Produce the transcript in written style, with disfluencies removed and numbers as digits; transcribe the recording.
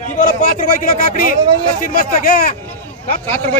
की बोला 5 रुपये किलो काकडी, सस्ती मस्त घ्या. 7 रुपये.